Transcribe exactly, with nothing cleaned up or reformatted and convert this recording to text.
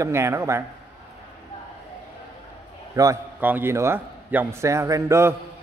Ngàn đó các bạn. Rồi còn gì nữa, dòng xe Render.